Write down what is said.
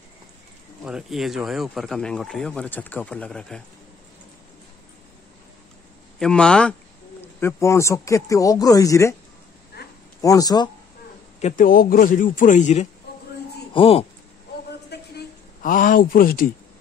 और ये जो है ऊपर का मैंगो ट्री है, हमारे छत का ऊपर लग रखा है। ଏ ମା, ଏ ପଣସ କେତେ ଅଗ୍ର ହେଇଛି ରେ, ପଣସ କେତେ ଅଗ୍ର ସେଠି ଉପର ହେଇଛି ରେ। ହଁ, ଆ ଉପର ସେଠି।